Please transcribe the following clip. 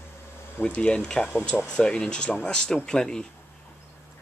With the end cap on top, 13 inches long. That's still plenty.